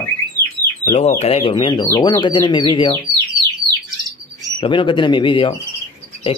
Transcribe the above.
Luego os quedáis durmiendo. Lo bueno que tiene mis vídeos, es